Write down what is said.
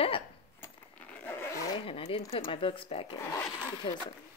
Okay, and I didn't put my books back in because